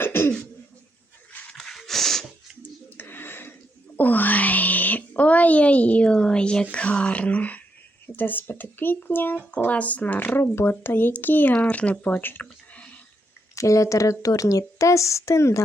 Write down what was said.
Ой, ой-ой-ой, як гарно. 25 квітня, класна робота, який гарний почерк. Літературні тести.